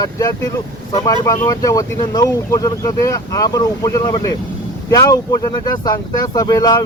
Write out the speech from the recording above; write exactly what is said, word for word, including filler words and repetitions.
राज्यातील समाज बांधवांच्या वतीने नऊ उपोषणकर्ते आमरण उपोषणाला बसले. त्या उपोषणाच्या सांगत्या सभेला.